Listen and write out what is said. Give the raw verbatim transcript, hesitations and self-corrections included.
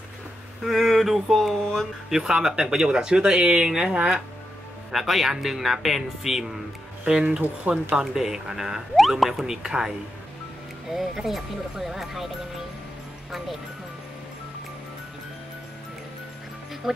เออดูคนมีความแบบแต่งประโยคจากชื่อตัวเองนะฮะ แล้วก็อีกอันนึงนะเป็นฟิล์มเป็นทุกคนตอนเด็กอะนะรู้ไหมคนนี้ใคร เออ ก็จะอยากให้ดูทุกคนเลยว่าแบบใครเป็นยังไง ตอนเด็กนะทุกคน